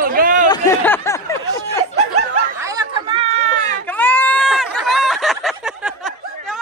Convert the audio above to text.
Go, go! Ayo, come on! Come on! Come on!